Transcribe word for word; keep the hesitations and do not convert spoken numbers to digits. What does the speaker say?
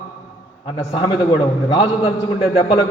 అన్న సామెత కూడా ఉంది. రాజు తలుచుకుంటే దెబ్బలకు.